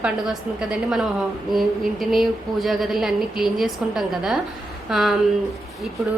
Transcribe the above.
పండుగ వస్తుంది కదండి, మనం ఇంటిని పూజా గదుల్ని అన్నీ క్లీన్ చేసుకుంటాం కదా. ఇప్పుడు.